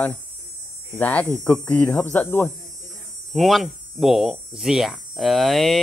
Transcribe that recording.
Giá thì cực kỳ là hấp dẫn luôn. Ngon, bổ, rẻ. Đấy.